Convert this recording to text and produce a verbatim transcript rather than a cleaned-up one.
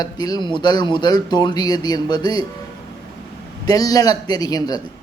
முதல் முதல் தோன்றியது என்பது தெள்ளெனத் தெரிகின்றது.